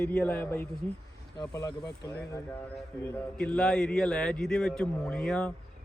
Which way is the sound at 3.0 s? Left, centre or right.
Centre.